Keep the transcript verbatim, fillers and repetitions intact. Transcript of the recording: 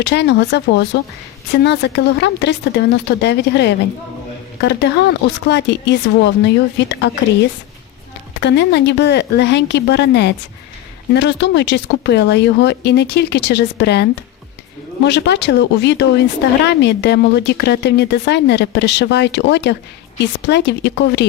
Звичайного завозу, ціна за кілограм триста дев'яносто дев'ять гривень. Кардиган у складі із вовною від Акріс. Тканина ніби легенький баранець. Не роздумуючись, купила його і не тільки через бренд. Може, бачили у відео в інстаграмі, де молоді креативні дизайнери перешивають одяг із пледів і коврів.